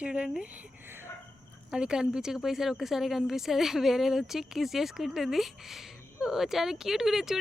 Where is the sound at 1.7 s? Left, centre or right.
Centre.